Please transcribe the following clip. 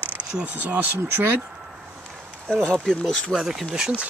Show off this awesome tread. That'll help you in most weather conditions.